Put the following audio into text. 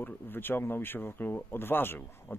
Wyciągnął i się w ogóle odważył.